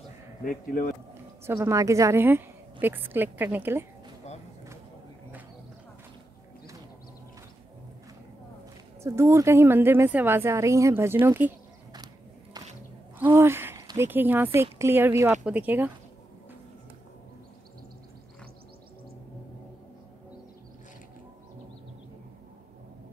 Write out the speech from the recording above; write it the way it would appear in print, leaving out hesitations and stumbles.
तो अब हम आगे जा रहे हैं पिक्स क्लिक करने के लिए। तो दूर कहीं मंदिर में से आवाज़ें आ रही हैं भजनों की। और देखिए यहाँ से एक क्लियर व्यू आपको दिखेगा।